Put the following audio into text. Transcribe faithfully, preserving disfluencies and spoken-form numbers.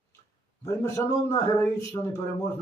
Вельмишановна, героїчна, непереможна.